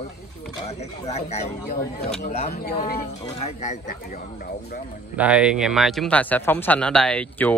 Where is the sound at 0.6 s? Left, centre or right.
Left.